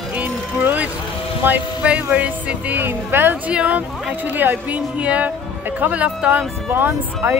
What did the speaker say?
In Bruges, my favorite city in Belgium. Actually, I've been here a couple of times. Once I